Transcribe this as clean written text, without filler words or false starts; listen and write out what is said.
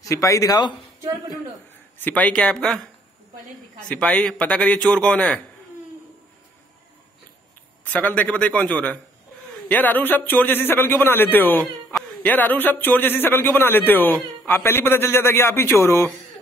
सिपाही दिखाओ। चोर को ढूंढो। सिपाही क्या है आपका? सिपाही पता करिए चोर कौन है। शकल देख के बताइए कौन चोर है। यार आरुष, आप चोर जैसी शकल क्यों बना लेते हो? यार आरुष, आप चोर जैसी शकल क्यों बना लेते हो? आप पहले ही पता चल जाता है कि आप ही चोर हो।